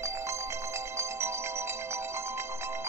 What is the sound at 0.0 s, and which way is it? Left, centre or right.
Ringtone, right.